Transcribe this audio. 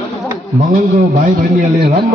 मगनको भाइ बहिनीहरूले राम्रो।